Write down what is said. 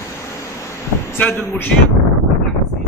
سيد المشير.